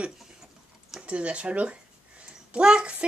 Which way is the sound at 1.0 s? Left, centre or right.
Right.